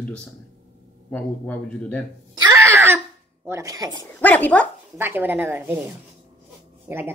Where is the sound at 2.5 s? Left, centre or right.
Centre.